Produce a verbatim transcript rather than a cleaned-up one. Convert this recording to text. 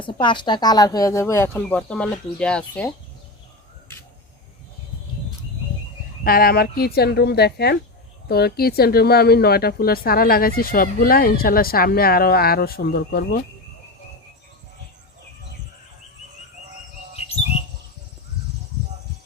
পাঁচটা কালার হয়ে যাবে, এখন বর্তমানে দুইটা আছে। আর আমার কিচেন রুম দেখেন, তো কিচেন রুমে আমি নয়টা ফুলের চারা লাগাইছি সবগুলা। ইনশাল্লাহ সামনে আরো আরো সুন্দর করব।